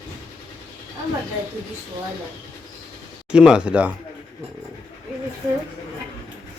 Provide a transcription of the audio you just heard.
আমার তো কিছু হয় না। কি মাছ এটা?